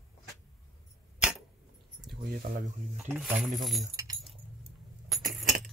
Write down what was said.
देखो ये ताला भी खुल गया, ठीक है, सामान देखो भैया।